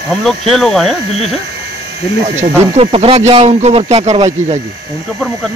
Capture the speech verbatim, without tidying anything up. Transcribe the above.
हम लोग छह लोग आए हैं दिल्ली से। दिल्ली से। अच्छा, जिनको पकड़ा गया उनको ऊपर क्या कार्रवाई की जाएगी? उनके ऊपर मुकदमा।